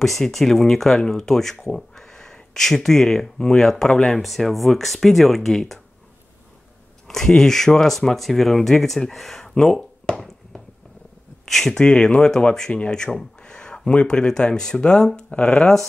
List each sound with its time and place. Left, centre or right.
0.0 s speech: centre
7.1 s speech: centre
10.1 s a sound: centre
11.4 s speech: centre
11.8 s speech: centre